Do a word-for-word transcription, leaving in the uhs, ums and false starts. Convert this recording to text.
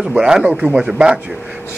But I know too much about you.